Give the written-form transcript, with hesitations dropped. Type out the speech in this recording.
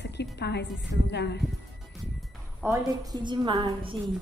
Que paz esse lugar. Olha que demais, gente.